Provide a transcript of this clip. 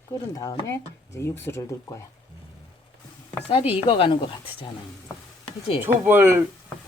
끓은 다음에 이제 육수를 넣을 거야. 쌀이 익어가는 것 같잖아. 그지? 초벌.